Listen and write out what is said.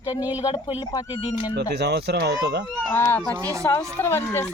నీళ్ళు కూడా పొల్లిపోతాయి దీని మీద. ప్రతి సంవత్సరం అవుతుందా? ప్రతి సంవత్సరం అంతే.